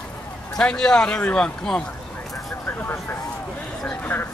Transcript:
10 yard, everyone, come on.